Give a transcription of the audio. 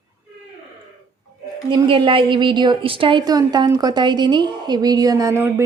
ನಿಮಗೆಲ್ಲ ಈ ವಿಡಿಯೋ ಇಷ್ಟ ಆಯಿತು ಅಂತ ಅನ್ಕೋತಾ ಇದ್ದೀನಿ. ಈ ವಿಡಿಯೋನ ನೋಡಿಬಿಟ್ಟು.